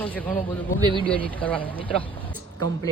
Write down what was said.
છે ઘણું બધું, બબે વિડીયો એડિટ કરવાના મિત્રો. કમ્પ્લીટ.